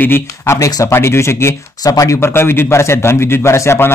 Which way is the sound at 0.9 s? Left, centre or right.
Left.